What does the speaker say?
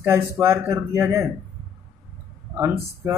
का स्क्वायर कर दिया जाए, अंश का।